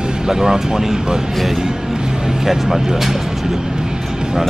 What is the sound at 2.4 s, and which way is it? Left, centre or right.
Speech, centre.